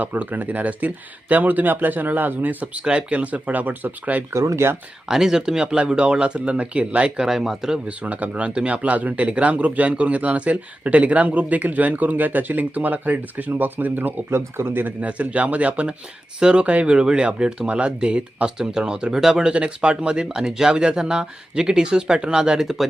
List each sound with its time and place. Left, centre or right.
0.0 s speech: right
2.7 s speech: right
4.3 s speech: right
5.0 s speech: centre
7.3 s speech: centre
7.9 s speech: right
14.3 s speech: right
15.0 s speech: right; by 19.5 s centre
19.5 s speech: right
22.5 s speech: centre